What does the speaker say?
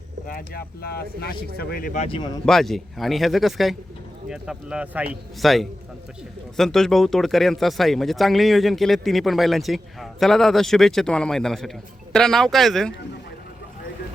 राजा आपला नाशिकचा बैल आहे, बाजी म्हणून. बाजी. आणि ह्याचं कसं काय? यात आपला साई. साई. संतोष शेट्टी. संतोष भाऊ तोडकर यांचा साई. म्हणजे चांगले नियोजन केले तिन्ही पण बैलांची. चला दादा, शुभेच्छा तुम्हाला मैदानासाठी. तर नाव काय आहे?